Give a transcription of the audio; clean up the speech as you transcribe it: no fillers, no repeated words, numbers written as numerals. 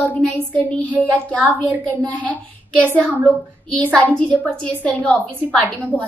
Organise करनी है या क्या वेयर करना है, कैसे हम लोग ये सारी चीजें परचेज करेंगे। ऑब्वियसली पार्टी में बहुत